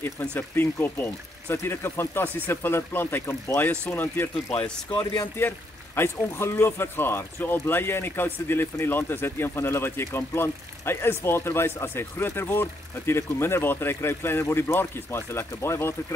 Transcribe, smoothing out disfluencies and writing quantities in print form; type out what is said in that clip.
Effens 'n pink op hom. Dit is natuurlik 'n fantastiese fillerplant. Hy kan baie son hanteer tot baie skaduwee hanteer. Hy's ongelooflik gehard. So al bly jy in die koudste dele van die land, is dit een van hulle wat jy kan plant. Hy is waterwys as hy groter word. Natuurlik hoe minder water hy kry, hoe kleiner word die blaartjies, maar as hy lekker baie water kry,